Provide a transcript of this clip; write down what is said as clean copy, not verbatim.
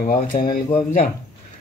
Channel को अब जा।